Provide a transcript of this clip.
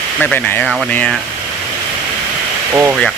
ไม่ไปไหนครับวันนี้ โอ้อยาก